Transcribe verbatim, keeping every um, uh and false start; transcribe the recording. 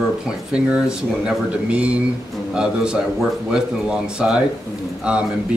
Point fingers, who will never demean uh, those I work with and alongside, um, and be.